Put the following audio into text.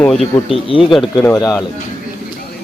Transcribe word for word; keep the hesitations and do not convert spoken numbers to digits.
മൂരിക്കുട്ടി ഈ കിടക്കണ ഒരാൾ.